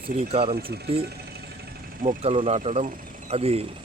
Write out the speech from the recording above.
శ్రీకారం చుట్టి మొక్కలు నాటడం, అవి.